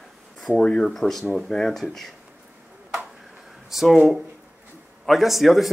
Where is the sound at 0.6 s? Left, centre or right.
Centre.